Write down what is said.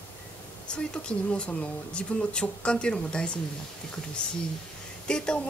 そういう時にもその自分の直感っていうのも大事になってくるし、データを